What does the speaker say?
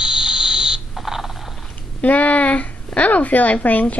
Nah, I don't feel like playing.